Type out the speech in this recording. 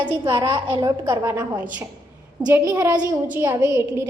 દ્વારા એલોટ કરવાના હોય છે. જેટલી હરાજી ઊંચી આવે એટલી.